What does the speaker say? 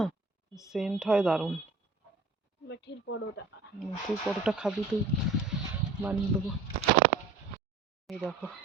Saint হয় দারুণ। মেথির পরোটা। তুই পরোটা খাবি, তুই বানিয়ে দেবো। এই দেখো।